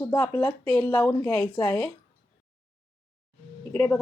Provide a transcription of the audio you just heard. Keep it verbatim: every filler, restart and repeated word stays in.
सुद्धा आपल्याला तेल लावून घ्यायचं आहे. इकडे बघा.